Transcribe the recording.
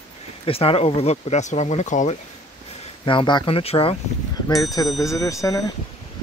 It's not an overlook, but that's what I'm going to call it. Now I'm back on the trail. I made it to the visitor center.